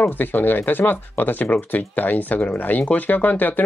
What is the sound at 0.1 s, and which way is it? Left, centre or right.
Speech, left.